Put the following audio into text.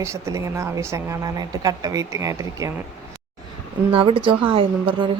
ആവേശത്തിലിങ്ങനെ ആവേശം കാണാനായിട്ട് കട്ട വെയിറ്റിംഗ് ആയിട്ടിരിക്കുകയാണ്. എന്നാ പിടിച്ചോ ഹായ് എന്നും പറഞ്ഞൊരു.